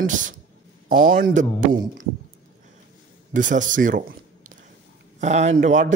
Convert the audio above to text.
On the boom, this has 0. And what